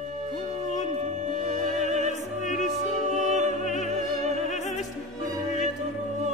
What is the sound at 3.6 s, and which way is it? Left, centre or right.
Music, left.